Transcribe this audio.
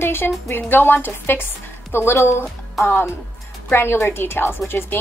Foundation, we can go on to fix the little granular details, which is being